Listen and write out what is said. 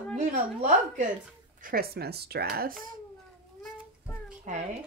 Luna Lovegood's Christmas dress. Okay.